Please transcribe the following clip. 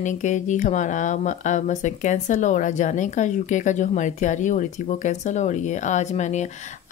कि जी हमारा मतलब कैंसिल हो रहा जाने का, यूके का जो हमारी तैयारी हो रही थी वो कैंसिल हो रही है। आज मैंने।